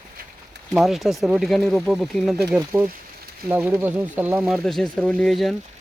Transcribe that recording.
महाराष्ट्रात सर्व ठिकाणी रोपं बुकिंगनंतर घरपोच, लागवडीपासून सल्ला, मार्गदर्शन, सर्व नियोजन.